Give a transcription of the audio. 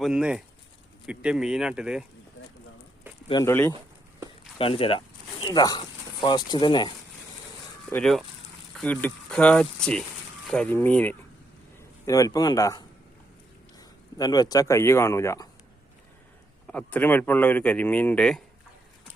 ഇന്ന് കിട്ടിയ മീനാട്ടിത്. ഇത് കണ്ടോളി, കാണിച്ചു തരാം. ഇതാ ഫസ്റ്റ് തന്നെ ഒരു കിടുക്കാച്ചി കരിമീൻ. ഇതിന് വലിപ്പം കണ്ടാ, ഇതാണ്ട് വെച്ചാൽ കൈ കാണൂല, അത്രയും വലിപ്പമുള്ള ഒരു കരിമീനുണ്ട്.